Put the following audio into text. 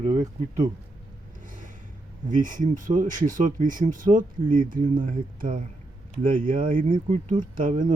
Культур. 600-800 літрів на гектар для ягідних культур та винограду.